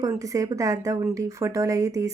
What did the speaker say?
కొంతసేపు దాంతో ఉండి ఫోటోలు అవి.